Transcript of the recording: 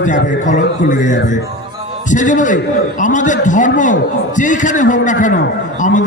যাবে, কলঙ্ক লেগে যাবে। সেজন্যই আমাদের ধর্ম যেইখানে হোক না কেন আমাদের।